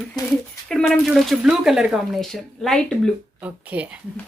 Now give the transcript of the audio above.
ఇక్కడ మనం చూడొచ్చు blue colour combination, light blue. Okay.